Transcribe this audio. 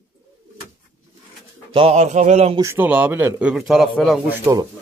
Daha arka falan kuş dolu abiler. Öbür taraf falan kuş dolu.